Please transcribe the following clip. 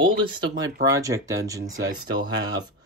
Oldest of my project engines I still have.